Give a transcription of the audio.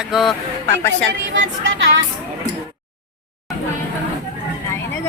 Go, papasyal. Thank you very much, kaka. Kain na.